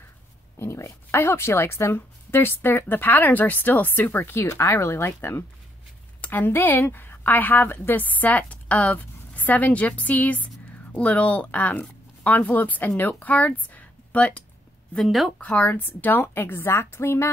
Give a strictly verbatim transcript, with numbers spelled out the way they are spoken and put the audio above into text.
Anyway, I hope she likes them. There's, they're, the patterns are still super cute. I really like them. And then I have this set of Seven Gypsies little um, envelopes and note cards, but the note cards don't exactly match.